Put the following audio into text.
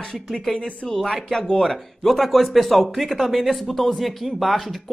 E clica aí nesse like agora. E outra coisa, pessoal, clica também nesse botãozinho aqui embaixo de